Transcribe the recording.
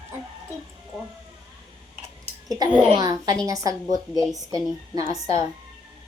Atik ko. Kita mo nga kani nga sagbot, guys, kani naa sa.